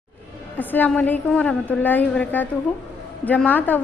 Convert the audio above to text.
अस्सलाम वालेकुम वरहमतुल्लाहि वबरकातुहू। जमात।